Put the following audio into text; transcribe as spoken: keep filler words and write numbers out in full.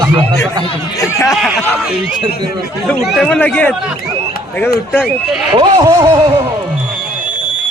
उठतंय मग लगेच लगेच उठतंय. हो हो हो हो हो.